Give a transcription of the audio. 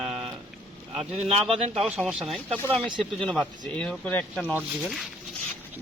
আর যদি না বাঁধেন তাও সমস্যা নাই, তারপরে আমি সেফটির জন্য বাঁধতেছি। এইভাবে করে একটা নট দিবেন।